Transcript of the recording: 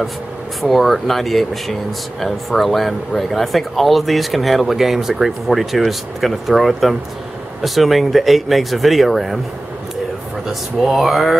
For 98 machines and for a LAN rig. And I think all of these can handle the games that Grateful 42 is going to throw at them, assuming the 8 megs of video RAM. Live for the swarm.